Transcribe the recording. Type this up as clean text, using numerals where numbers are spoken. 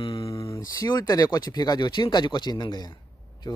10월 달에 꽃이 피가지고 지금까지 꽃이 있는 거예요. 쭉.